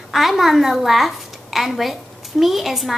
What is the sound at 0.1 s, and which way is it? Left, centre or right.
A woman's voice, centre.